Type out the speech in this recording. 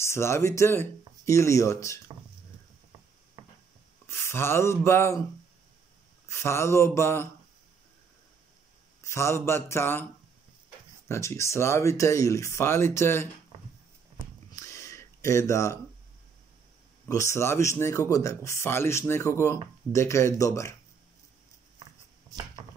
Славите или од фалба, фалоба, фалбата, значи славите или фалите е да го славиш некого, да го фалиш некого, дека е добар.